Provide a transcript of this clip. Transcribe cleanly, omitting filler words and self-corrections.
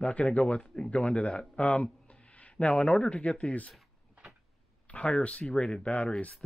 Not going to go into that. Now, in order to get these higher C-rated batteries,